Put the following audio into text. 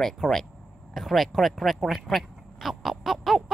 Correct, correct, correct, correct, correct, correct. Au, au, au, au.